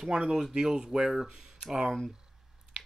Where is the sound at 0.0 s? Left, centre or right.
Centre.